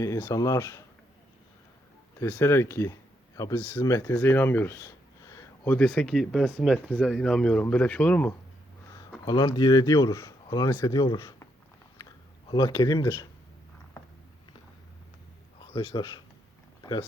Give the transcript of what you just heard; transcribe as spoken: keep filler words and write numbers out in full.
İnsanlar deseler ki ya biz sizin Mehdi'nize inanmıyoruz. O dese ki ben sizin Mehdi'nize inanmıyorum. Böyle bir şey olur mu? Allah'ın dilediği olur. Allah'ın istediği olur. Allah kerimdir. Arkadaşlar biraz.